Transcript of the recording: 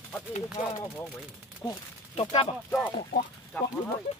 អត់មានចប់មកផងមិញ ចប់កាប់កោះកោះកោះ។